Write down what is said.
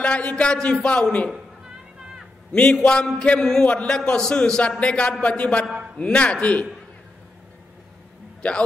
ลาอิกะฮ์ที่เฝ้านี่ มีความเข้มงวดและก็ซื่อสัตย์ในการปฏิบัติหน้าที่ จะเอา